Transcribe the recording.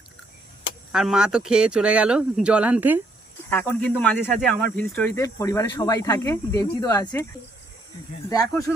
আর মা তো খেয়ে চলে গেল জল আনতে। এখন কিন্তু মাঝে সাঝে আমার ভিল স্টোরিতে পরিবারের সবাই থাকে, দেবজিতও আছে। দেখো শুধু।